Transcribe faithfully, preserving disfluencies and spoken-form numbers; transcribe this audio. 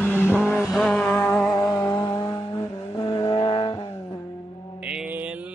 El